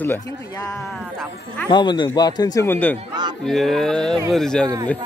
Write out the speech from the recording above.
मा मोनदों? बाथोनसो मोनदों। ए बोरै जागोनलै।